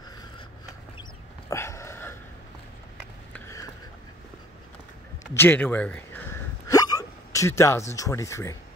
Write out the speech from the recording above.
January 2023.